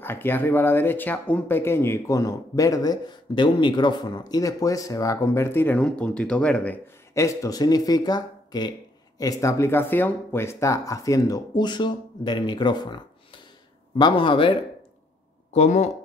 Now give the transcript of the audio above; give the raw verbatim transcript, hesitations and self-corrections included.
Aquí arriba a la derecha un pequeño icono verde de un micrófono y después se va a convertir en un puntito verde. Esto significa que esta aplicación pues está haciendo uso del micrófono. Vamos a ver cómo